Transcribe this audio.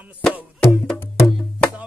Saudi.